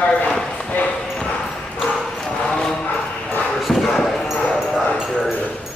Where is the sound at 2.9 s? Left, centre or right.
Left.